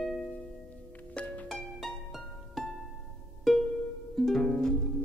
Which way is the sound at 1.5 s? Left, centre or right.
Centre.